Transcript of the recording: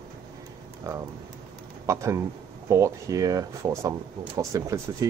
button board here for simplicity.